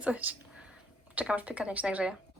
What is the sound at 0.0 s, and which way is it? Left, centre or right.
Speech, centre.